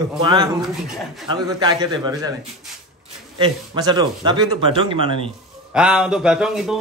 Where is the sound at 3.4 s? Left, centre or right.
Centre.